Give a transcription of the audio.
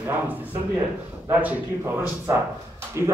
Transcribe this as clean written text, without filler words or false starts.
Javnosti Srbije da će ekipa Vršca igrati.